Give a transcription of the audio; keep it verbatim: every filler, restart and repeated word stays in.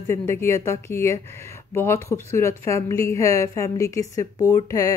ज़िंदगी अता की है। बहुत खूबसूरत फैमिली है, फैमिली की सपोर्ट है।